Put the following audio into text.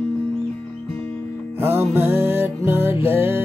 I met my.